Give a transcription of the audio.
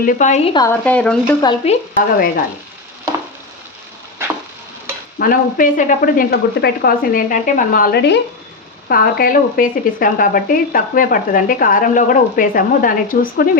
ఉల్లిపాయ కాకరకాయ రెండు కలిపి బాగా వేగాలి. మనం ఉప్పు వేసేటప్పుడు దీంట్లో గుర్తుపెట్టుకోవాల్సింది ఏంటంటే, మనం ఆల్రెడీ కాకరకాయలో ఉప్పు వేసి పిసికాం కాబట్టి తక్కువే పడుతుందండి. కారంలో కూడా ఉప్పు వేసాము, దాన్ని చూసుకుని.